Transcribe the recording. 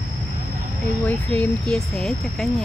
Đi quay phim chia sẻ cho cả nhà.